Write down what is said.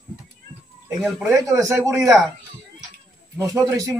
En el proyecto de seguridad, nosotros hicimos